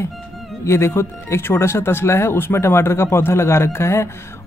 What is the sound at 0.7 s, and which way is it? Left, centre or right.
Speech, left.